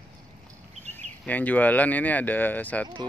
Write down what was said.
Yang jualan ini ada 1,